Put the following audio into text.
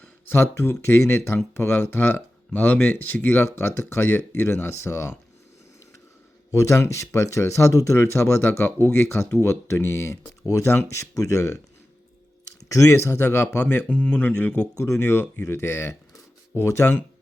사두개인의 당파가 다 마음에 시기가 가득하여 일어나서 5장 18절 사도들을 잡아다가 옥에 가두었더니 5장 19절 주의 사자가 밤에 옥문을 열고 끌어내어 이르되 5장.